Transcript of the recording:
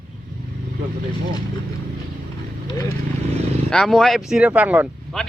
โม่ให้ FC ได้ฟังก่อน สวัสด